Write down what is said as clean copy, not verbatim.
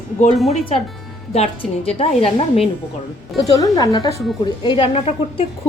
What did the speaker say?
গোলমরিচ আর দারচিনি, যেটা এই রান্নার মেন উপকরণ। তো চলুন রান্নাটা শুরু করি। এই রান্নাটা করতে খুব